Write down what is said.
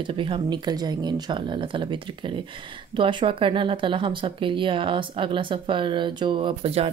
तो फिर हम निकल जाएंगे इंशाअल्लाह। अल्लाह ताला बेहतर करे। दुआ शुआ करना अल्लाह ताला हम सब के लिए अगला सफ़र जो अब जाना।